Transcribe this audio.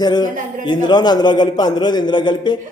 ఇందులో అందులో కలిపి, అందులో ఇందులో కలిపి.